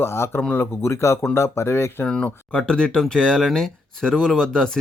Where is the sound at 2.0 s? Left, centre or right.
Centre.